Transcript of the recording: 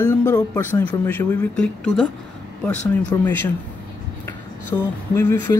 Number of personal information. We will click to the personal information. So we will fill.